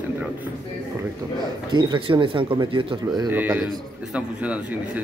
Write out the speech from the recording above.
Entre otros. Correcto. ¿Qué infracciones han cometido estos locales? Están funcionando sin licencia.